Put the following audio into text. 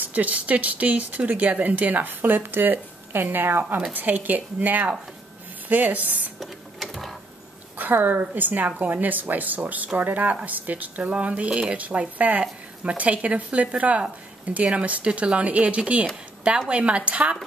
Just stitched these two together, and then I flipped it, and now I'm gonna take it. Now this curve is now going this way. So it started out, I stitched along the edge like that. I'm gonna take it and flip it up, and then I'm gonna stitch along the edge again. That way my top